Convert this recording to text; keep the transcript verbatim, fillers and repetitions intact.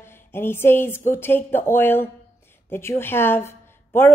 And he says, go take the oil that you have, borrow.